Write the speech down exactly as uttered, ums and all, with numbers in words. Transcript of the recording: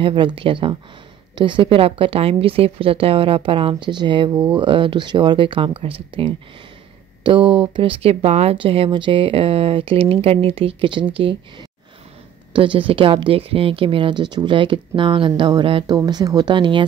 है रख दिया था। तो इससे फिर आपका टाइम भी सेव हो जाता है और आप आराम से जो है वो दूसरे और कोई काम कर सकते हैं। तो फिर उसके बाद जो है मुझे क्लीनिंग करनी थी किचन की। तो जैसे कि आप देख रहे हैं कि मेरा जो चूल्हा है कितना गंदा हो रहा है, तो मुझसे होता नहीं है।